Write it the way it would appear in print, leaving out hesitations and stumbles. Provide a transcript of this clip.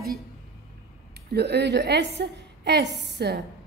Vie. Le E, le S, S.